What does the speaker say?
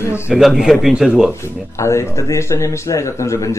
Jak dam dzisiaj 500 zł, nie? Ale wtedy jeszcze nie myślałeś o tym, że będzie.